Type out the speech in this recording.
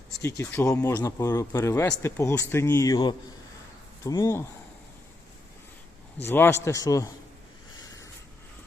Скільки чого можна перевести по густині його. Тому зважте, що.